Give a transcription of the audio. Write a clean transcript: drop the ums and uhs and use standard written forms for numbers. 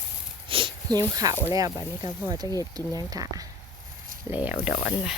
หิวข้าวแล้วบัดนี้ถ้าพ่อจะเฮ็ดกินหยังถ่า แล้วดอนล่ะ